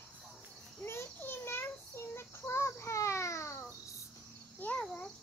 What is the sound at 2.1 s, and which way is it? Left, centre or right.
A child's voice, left.